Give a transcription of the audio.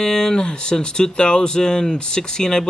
Since 2016, I